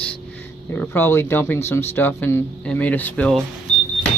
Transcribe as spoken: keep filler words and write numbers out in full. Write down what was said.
They were probably dumping some stuff and, and made a spill.